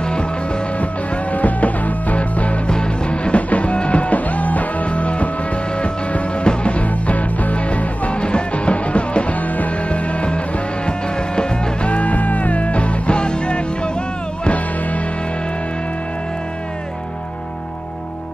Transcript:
Watch it go away.